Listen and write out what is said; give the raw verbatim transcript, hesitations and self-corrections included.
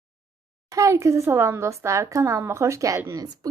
Herkese salam dostlar, kanalıma hoş geldiniz.